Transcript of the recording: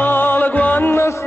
Quanno.